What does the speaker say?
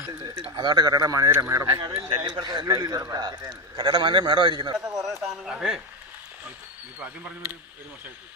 അതാട്ട് കടയുടെ manager madam, കടയുടെ manager madam ആയിരിക്കുന്നത്. അതെ, ഇപ്പൊ ആദ്യം പറഞ്ഞ ഒരു മോശമായി പോയി.